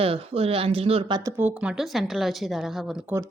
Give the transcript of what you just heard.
ஒரு 5லேருந்து ஒரு 10 பூவுக்கு மட்டும் சென்டரில் வச்சு இதை அழகாக வந்து கோர்த்து.